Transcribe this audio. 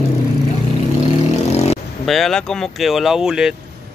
Véala cómo quedó la Bullet.